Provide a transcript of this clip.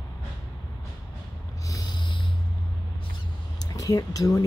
I can't do